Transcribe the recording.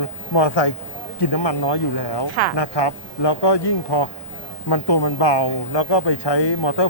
มอเตอร์ไซค์กินน้ำมันน้อยอยู่แล้ว ค่ะ นะครับ แล้วก็ยิ่งพอมันตัวมันเบา แล้วก็ไปใช้มอเตอร์